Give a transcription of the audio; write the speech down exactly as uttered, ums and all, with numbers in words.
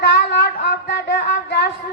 The Lord of the Day of Judgment.